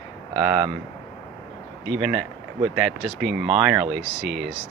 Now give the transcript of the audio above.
Even with that just being minorly seized.